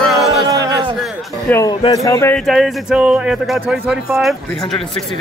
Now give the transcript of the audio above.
Yo, Mez, how many days until Anthrocon 2025? 360